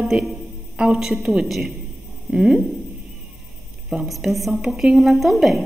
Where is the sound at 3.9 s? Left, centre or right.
Centre.